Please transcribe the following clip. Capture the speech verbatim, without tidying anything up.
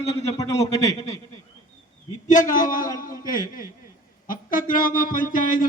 చెప్పడం ఒకటే, విద్య కావాలనుకుంటే పక్క గ్రామ పంచాయతీ.